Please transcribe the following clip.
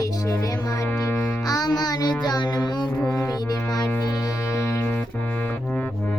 দেশের মাটি, আমার জন্মভূমির মাটি।